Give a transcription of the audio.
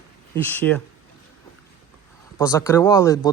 І ще позакривали, бо.